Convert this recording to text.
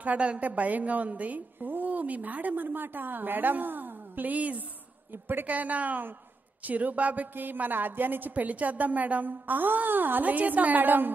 మాట్లాడాలంటే భయంగా ఉంది. ఓ, మీ మేడం అనమాట. మేడం ప్లీజ్, ఇప్పటికైనా చిరుబాబుకి మన ఆద్యాన్నిచ్చి పెళ్లి చేద్దాం మేడం. అలా చేద్దాం మేడం.